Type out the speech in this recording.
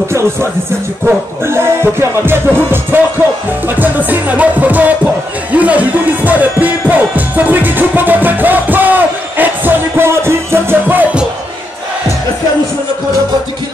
Tokea uswazi si chikoko, tokea mageto hundo mtoko, matendo sina ropo ropo. You know we do this for the people, so pigi chupa wape kopo. Exxon kwa wabinti mchepopo. Nasikia rushwa na karabati kila.